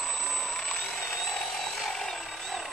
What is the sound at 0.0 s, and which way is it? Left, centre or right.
Vehicle, centre.